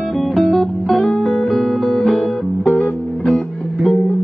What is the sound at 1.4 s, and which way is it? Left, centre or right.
Guitar, centre.